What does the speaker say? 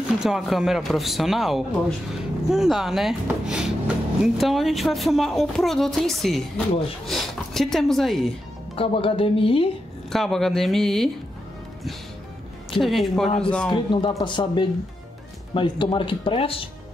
Não tem uma câmera profissional? Lógico. Não dá, né? Então a gente vai filmar o produto em si. Lógico. O que temos aí? Cabo HDMI. Cabo HDMI. Que a gente pode usar escrito, não dá pra saber, mas tomara que preste.